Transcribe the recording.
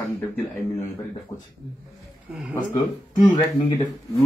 Def jël ay millions yu bari def ko ci. Parce que toujours rek mi ngi def lu.